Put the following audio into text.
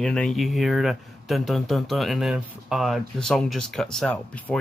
And then you hear the dun dun dun dun, and then the song just cuts out before.